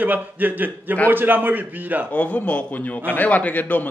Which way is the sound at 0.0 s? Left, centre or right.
Right.